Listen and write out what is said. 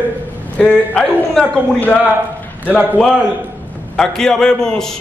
Hay una comunidad de la cual aquí habemos.